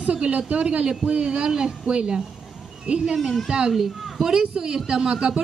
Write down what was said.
Que le otorga le puede dar la escuela. Es lamentable. Por eso hoy estamos acá.